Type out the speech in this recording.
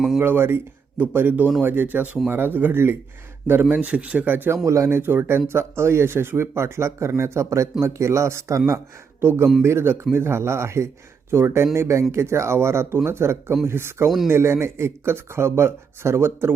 मंगळवारी दुपारी 2 वाजेच्या सुमारास घडली. दरम्यान शिक्षकाच्या मुलाने चोरट्यांचा अयशस्वी पाठलाग करण्याचा प्रयत्न केला असताना तो गंभीर जखमी झाला आहे. चोरट्यांनी बँकेच्या आवारातूनच रक्कम हिसकावून नेल्याने एकच खळबळ सर्वत्र.